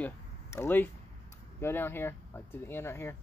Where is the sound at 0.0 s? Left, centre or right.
Centre.